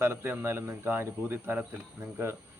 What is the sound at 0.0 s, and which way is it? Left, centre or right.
A man's voice, right.